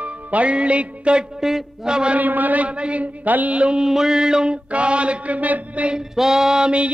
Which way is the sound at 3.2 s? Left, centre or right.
Right.